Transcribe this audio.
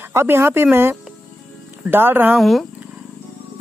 अब यहाँ पे मैं डाल रहा हूँ।